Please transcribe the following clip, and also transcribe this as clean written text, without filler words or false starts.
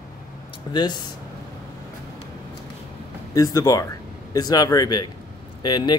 This is the bar. It's not very big. And Nick